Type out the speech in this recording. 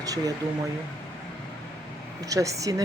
Я думаю. Хоча стіни.